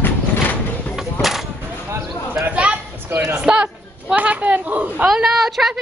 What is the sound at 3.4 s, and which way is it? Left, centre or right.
A woman's voice, centre.